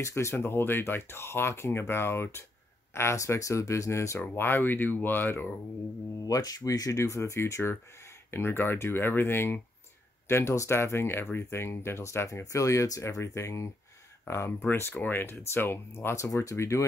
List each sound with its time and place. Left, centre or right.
0.0 s speech: left
4.2 s speech: left
6.2 s speech: left